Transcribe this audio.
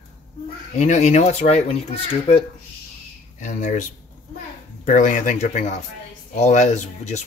You know it's right when you can scoop it and there's barely anything dripping off. All that is just